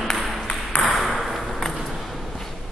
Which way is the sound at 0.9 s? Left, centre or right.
Centre.